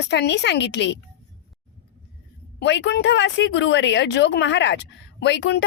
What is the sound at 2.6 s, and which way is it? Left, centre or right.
A woman's voice, left.